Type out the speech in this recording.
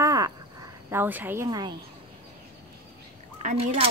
เราใช้ยังไง อันนี้เรา